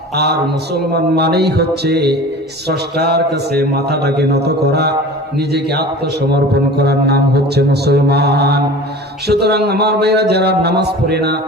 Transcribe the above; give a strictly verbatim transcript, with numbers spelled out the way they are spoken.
আর মুসলমান মানেই হচ্ছে স্রষ্টার কাছে মাথাটাকে নত করা, নিজেকে আত্মসমর্পণ করার নাম হচ্ছে মুসলমান। সুতরাং আমার ভাইরা, যারা নামাজ পড়ে না।